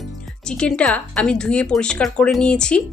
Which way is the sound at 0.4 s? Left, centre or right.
Centre.